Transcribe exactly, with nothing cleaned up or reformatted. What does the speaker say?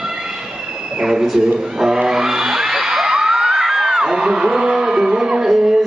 I love you too. Um, and the winner, the winner is.